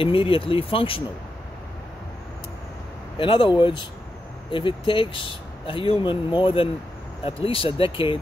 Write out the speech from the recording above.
Immediately functional. In other words, if it takes a human more than at least a decade.